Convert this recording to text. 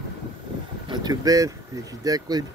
Not too bad. Here's your deck lid.